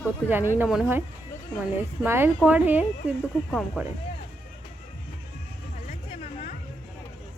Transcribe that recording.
করতে জানিই না মনে হয়, মানে স্মাইল করে কিন্তু খুব কম করে।